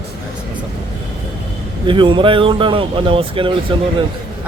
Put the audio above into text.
Maximum support ചെയ്യും. ഇത് humour ആയതുകൊണ്ടാണോ നവാസ്ഖാനെ വിളിച്ചതെന്ന് പറഞ്ഞത്?